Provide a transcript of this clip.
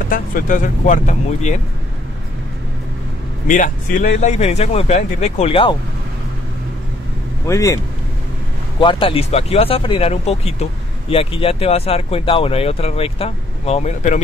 Suelta hacer cuarta, muy bien. Mira, sí le es la diferencia como empieza a sentir de colgado. Muy bien. Cuarta, listo. Aquí vas a frenar un poquito y aquí ya te vas a dar cuenta, bueno, hay otra recta, más o menos, pero